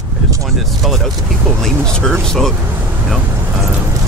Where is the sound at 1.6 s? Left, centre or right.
Centre.